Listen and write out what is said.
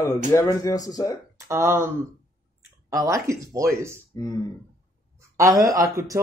Do you have anything else to say? I like his voice. I could tell.